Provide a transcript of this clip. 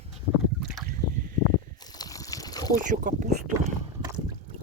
Хочу капусту.